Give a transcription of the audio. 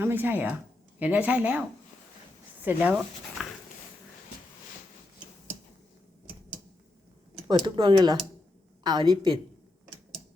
ไม่ใช่เหรอ เห็นแล้วใช่แล้ว เสร็จแล้ว เปิดทุกดวงเลยเหรอ เอาอันนี้ปิด